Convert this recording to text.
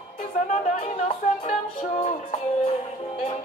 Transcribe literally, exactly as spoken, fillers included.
Is another innocent them shoot, yeah. In